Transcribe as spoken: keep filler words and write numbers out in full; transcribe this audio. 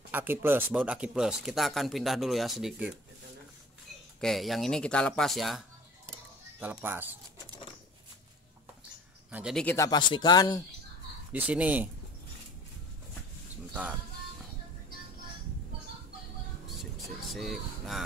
Aki plus, baut aki plus. Kita akan pindah dulu ya sedikit. Oke, yang ini kita lepas ya. Kita lepas. Nah, jadi kita pastikan di sini. Sebentar. Sik, sik, sik. Nah.